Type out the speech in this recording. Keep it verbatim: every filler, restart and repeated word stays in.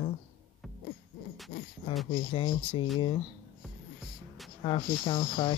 I present to you African fashion.